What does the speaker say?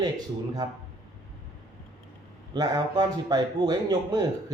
เลข 0ครับ แล้วเอาก้อนสิไปปู่ก็ยังยกมือ